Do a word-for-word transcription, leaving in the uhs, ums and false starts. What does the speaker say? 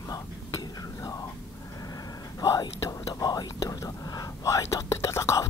負けるな。ファイトだ、ファイトだ、ファイトって戦う。